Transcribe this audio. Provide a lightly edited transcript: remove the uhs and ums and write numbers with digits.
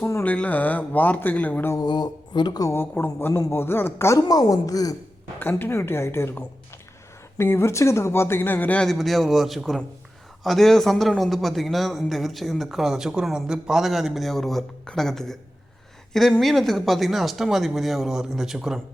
சூழ்நிலையில் வார்த்தைகளை விடவோ வெறுக்கவோ கூட பண்ணும்போது அது கர்மா வந்து கண்டினியூட்டி ஆகிட்டே இருக்கும். நீங்கள் விருச்சிகத்துக்கு பார்த்தீங்கன்னா விரையாதிபதியாக வருவார் சுக்கிரன். அதே சந்திரன் வந்து பார்த்திங்கன்னா இந்த சுக்கிரன் வந்து பாதகாதிபதியாக வருவார் கடகத்துக்கு. இதே மீனத்துக்கு பார்த்தீங்கன்னா அஷ்டமாதிபதியாக வருவார் இந்த சுக்கிரன்.